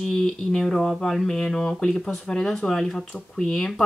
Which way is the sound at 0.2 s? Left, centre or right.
Centre.